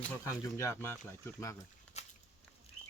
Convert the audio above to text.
ค่อนข้างยุ่งยากมากหลายจุดมากเลย